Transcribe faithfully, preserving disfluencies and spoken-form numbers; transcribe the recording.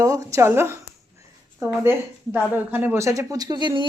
তো চলো, তোমাদের দাদা ওখানে বসে আছে, পুচকুকে নিয়ে।